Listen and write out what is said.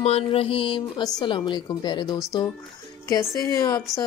रहीम। अस्सलाम वालेकुम प्यारे दोस्तों, कैसे हैं आप सब?